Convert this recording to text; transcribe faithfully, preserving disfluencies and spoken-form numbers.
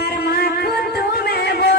ମାଖୁ ତୁମେ।